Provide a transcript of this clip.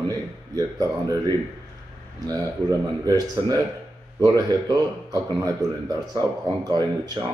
Եւ տղաներին ուրեմն վերցնել, որը հետո ակնհայտորեն դարձավ անկայունության։